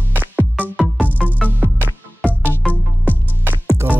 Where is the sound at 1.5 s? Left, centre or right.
Right.